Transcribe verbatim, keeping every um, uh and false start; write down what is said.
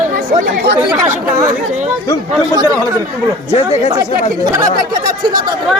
যে দেখেছে সে পারবে। যারা দেখেছে ছিল তাদের।